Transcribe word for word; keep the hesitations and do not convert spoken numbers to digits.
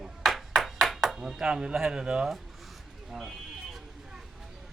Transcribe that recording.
আমার কাম এলা হেরে দেওয়া। হ্যাঁ।